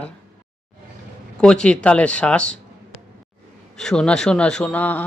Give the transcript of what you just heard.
কচি তালের শ্বাস। সোনা সোনা সোনা।